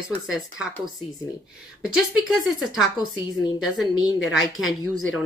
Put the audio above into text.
This one says taco seasoning. But just because it's a taco seasoning doesn't mean that I can't use it on